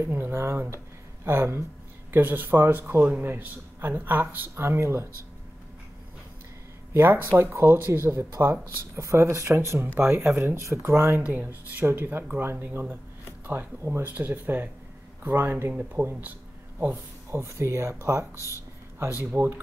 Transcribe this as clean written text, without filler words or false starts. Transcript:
Britain and Ireland, goes as far as calling this an axe amulet. The axe-like qualities of the plaques are further strengthened by evidence for grinding. I showed you that grinding on the plaque, almost as if they're grinding the point of the plaques as you would.